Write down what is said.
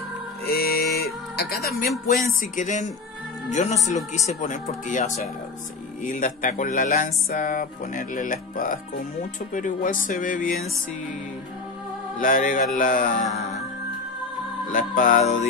Acá también pueden, si quieren, yo no se lo quise poner porque ya, o sea, si Hilda está con la lanza, ponerle la espada es como mucho, pero igual se ve bien si le agregan la espada de Odín.